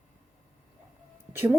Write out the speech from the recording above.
Чому